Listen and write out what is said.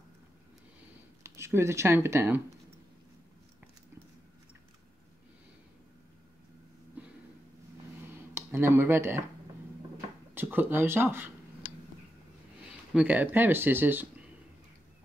Screw the chamber down. And then we're ready to cut those off. We get a pair of scissors.